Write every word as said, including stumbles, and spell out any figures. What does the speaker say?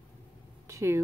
two.